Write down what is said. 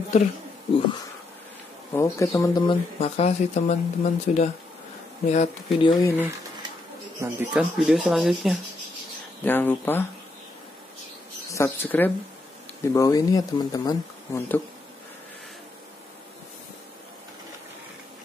Oke teman-teman, makasih teman-teman sudah melihat video ini. Nantikan video selanjutnya. Jangan lupa subscribe di bawah ini ya teman-teman untuk.